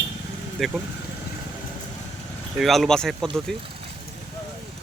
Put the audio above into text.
দেখুন এই আলু বাছাই পদ্ধতি।